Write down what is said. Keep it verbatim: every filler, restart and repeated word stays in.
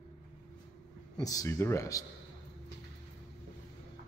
and see the rest.